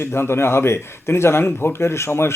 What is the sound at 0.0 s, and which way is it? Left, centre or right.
Speech, left.